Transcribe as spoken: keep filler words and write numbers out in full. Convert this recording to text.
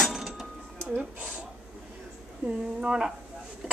Oops. No, not.